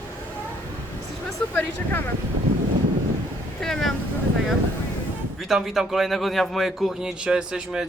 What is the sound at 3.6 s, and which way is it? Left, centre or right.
Vehicle, centre.